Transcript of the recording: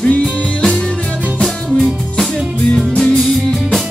Feeling every time we simply meet.